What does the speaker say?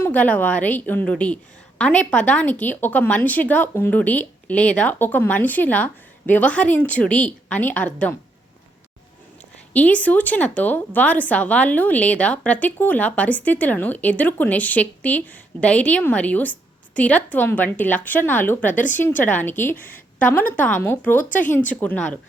గలవారై ఉండుడి అనే పదానికి ఒక మనిషిగా ఉండుడి లేదా ఒక మనిషిలా వ్యవహరించుడి అని అర్థం. ఈ సూచనతో వారు సవాళ్లు లేదా ప్రతికూల పరిస్థితులను ఎదుర్కొనే శక్తి, ధైర్యం మరియు స్థిరత్వం వంటి లక్షణాలు ప్రదర్శించడానికి తమను తాము ప్రోత్సహించుకున్నారు.